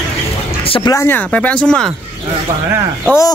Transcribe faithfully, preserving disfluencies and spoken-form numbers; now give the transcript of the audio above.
Sebelahnya P P N semua. Oh.